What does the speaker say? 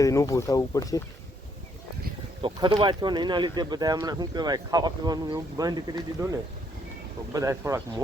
ઊભું થવું પડશે. તો ખતવા છો ને એના લીધે બધા હમણાં શું કહેવાય, ખાવા પીવાનું એવું બંધ કરી દીધું ને, તો બધા થોડાક.